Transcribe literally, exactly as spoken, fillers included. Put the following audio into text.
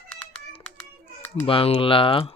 Bangla.